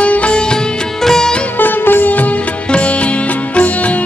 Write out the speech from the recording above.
(no speech)